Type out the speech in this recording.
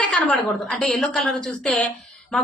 కనబడకూడదు. అంటే yellow colour చూస్తే మా.